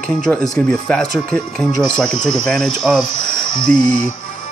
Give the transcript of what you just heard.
Kingdra is going to be a faster Kingdra, so I can take advantage of the